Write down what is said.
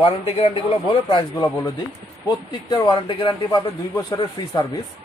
Warranty গ্যারান্টিগুলো বলে প্রাইসগুলো বলে দিই। প্রত্যেকটার ওয়ারেন্টি গ্যারান্টি পাবে 2 বছরের ফ্রি সার্ভিস।